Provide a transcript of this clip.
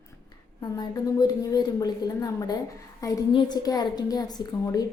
നന്നായിട്ടൊന്ന് മുരിഞ്ഞ് വരുമ്പോഴേക്കും നമ്മുടെ അരിഞ്ഞു വെച്ച ക്യാരറ്റും ക്യാപ്സിക്കം കൂടി.